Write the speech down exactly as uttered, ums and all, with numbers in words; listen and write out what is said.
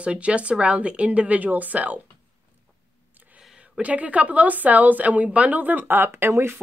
So just around the individual cell. We take a couple of those cells and we bundle them up and we